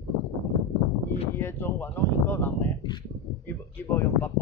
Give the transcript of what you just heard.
伊的船员拢英国人呢，伊无用别。